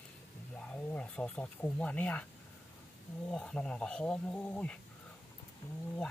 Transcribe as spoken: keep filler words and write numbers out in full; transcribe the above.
វ៉ាវសសឈ្គមអានេះវ៉ាក្នុងឡើងក្រហមអូយ។ វ៉ា។